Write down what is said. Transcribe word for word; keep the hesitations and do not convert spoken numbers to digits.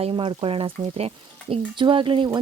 ಮಾಡ್ಕೊಳ್ಳೋಣ ಸ್ನೇಹಿತರೆ. ನಿಜವಾಗ್ಲೂ ನೀವು.